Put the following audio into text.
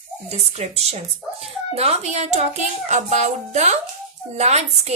descriptions. Now we are talking about the large scale.